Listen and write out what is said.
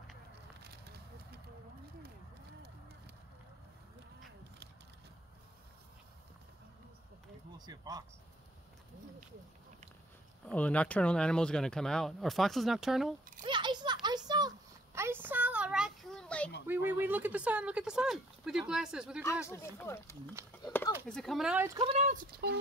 People will see a fox. Oh, the nocturnal animals are going to come out. Are foxes nocturnal? Yeah, I saw a raccoon like. Wait, wait, wait! Look at the sun! Look at the sun! With your glasses! With your glasses! Before. Oh. Is it coming out? It's coming out! It's totally.